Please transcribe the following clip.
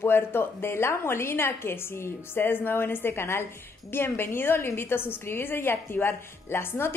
Puerto de La Molina, que si usted es nuevo en este canal, bienvenido, lo invito a suscribirse y activar las notificaciones.